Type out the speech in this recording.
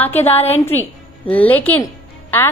धमाकेदार एंट्री, लेकिन।